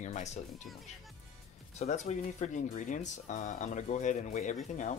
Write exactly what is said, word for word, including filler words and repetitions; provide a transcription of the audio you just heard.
Your mycelium too much. So that's what you need for the ingredients. Uh, I'm gonna go ahead and weigh everything out.